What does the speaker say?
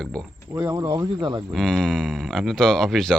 লাগবো। ওই আমার অফিসে যা লাগবে। আপনি তো অফিস যাওয়া।